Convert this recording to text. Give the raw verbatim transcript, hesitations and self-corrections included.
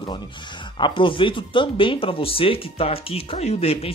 Drone. Aproveito também para você que está aqui, caiu de repente.